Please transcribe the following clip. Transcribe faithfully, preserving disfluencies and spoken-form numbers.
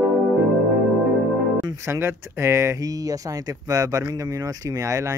संगत, ही असां हिते बर्मिंघम यूनिवर्सिटी में आयल।